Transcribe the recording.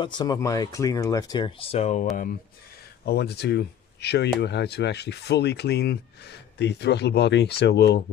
Got some of my cleaner left here, so I wanted to show you how to actually fully clean the throttle body. So we'll